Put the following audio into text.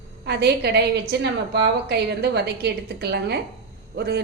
அதே கடாய் வச்சு நம்ம பாவக்காய் வந்து வதக்கி எடுத்துக்கலாங்க. ஒரு